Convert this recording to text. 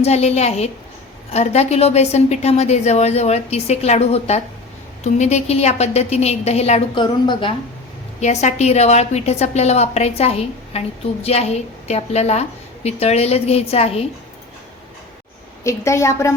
झालेले आहेत. अर्धा किलो बेसन पिठामध्ये जवळजवळ 30 एक लाडू होतात. तुम्ही देखील या पद्धतीने एकदा हे लाडू करून बघा. यासाठी रवाळ पीठच आपल्याला वापरायचं आहे आणि तूप जे आहे ते आपल्याला वितळलेलंच घ्यायचं आहे. एकदा याप्रमाणे.